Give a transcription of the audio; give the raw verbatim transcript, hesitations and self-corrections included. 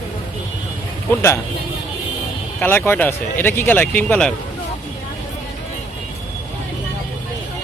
কোনটা কালার কয়টা আছে? এটা কি colour? Cream colour.